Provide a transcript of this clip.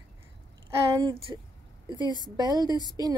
And this Belle de Spino.